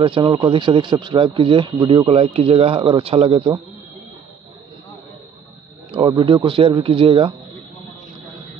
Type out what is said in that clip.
Channel को अधिक से अधिक सब्सक्राइब कीजिए, वीडियो को लाइक कीजिएगा अगर अच्छा लगे तो, और वीडियो को शेयर भी कीजिएगा।